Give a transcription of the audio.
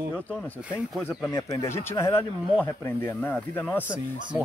Eu tenho coisa para me aprender. A gente, na realidade, morre aprendendo, né? A vida nossa,